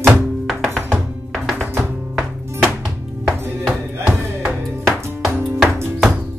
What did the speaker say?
Aire, aire.